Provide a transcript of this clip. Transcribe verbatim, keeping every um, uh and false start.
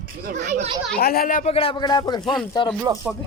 હાલ હાલ, આ પકડા પકડા પકડ, ફોન તારો બ્લોક પકડ.